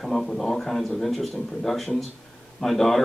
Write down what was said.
Come up with all kinds of interesting productions. My daughter